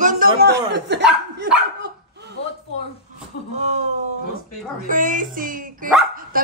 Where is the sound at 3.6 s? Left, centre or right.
Right.